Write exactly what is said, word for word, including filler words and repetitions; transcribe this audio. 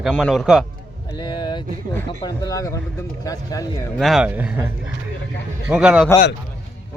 કમાન ઓળખો? એટલે જરીક ઓળખાણ પણ તો લાગે, પણ એકદમ ખાસ ખ્યાલ નહીં આવ્યો. ના હોય. હું કરો ખબર?